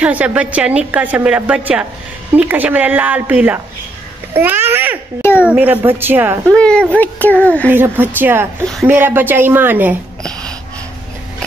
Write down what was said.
सा बच्चा, निक्का सा मेरा बच्चा, निक्का सा मेरा लाल पीला मेरा बच्चा, मेरा बच्चा, मेरा बच्चा ईमान है।